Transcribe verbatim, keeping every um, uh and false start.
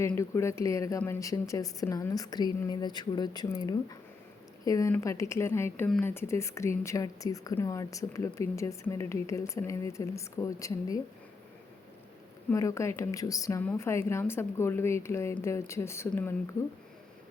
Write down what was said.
రెండు కూడా క్లియర్గా మెన్షన్ చేస్తున్నాను, స్క్రీన్ మీద చూడొచ్చు మీరు. ఏదైనా పర్టికులర్ ఐటెం నచ్చితే స్క్రీన్ షాట్ తీసుకుని వాట్సాప్లో పిన్ చేసి మీరు డీటెయిల్స్ అనేది తెలుసుకోవచ్చండి. మరొక ఐటెం చూస్తున్నాము. Five grams of gold వెయిట్లో అయితే వచ్చేస్తుంది మనకు.